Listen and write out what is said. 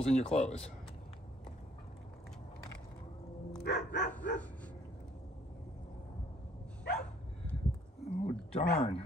In your clothes. Oh, darn.